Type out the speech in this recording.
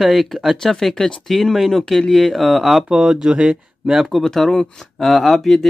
एक अच्छा पैकेज 3 महीनों के लिए आप जो है मैं आपको बता रहा हूँ, आप ये।